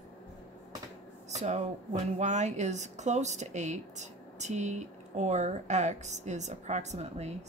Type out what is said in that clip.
So when y is close to 8, t or x is approximately